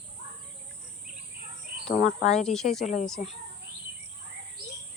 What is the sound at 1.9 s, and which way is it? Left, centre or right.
Speech, left.